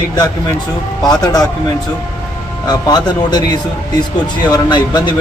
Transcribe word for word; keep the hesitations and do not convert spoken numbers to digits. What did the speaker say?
Documents, పాత documents, పాత నోటరీస్ తీసుకొచ్చి ఎవరన్నా ఇబ్బంది.